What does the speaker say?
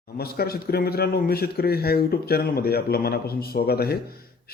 नमस्कार शेतकरी मित्रांनो, मी शेतकरी ह्या यूट्यूब चॅनलमध्ये आपलं मनापासून स्वागत आहे.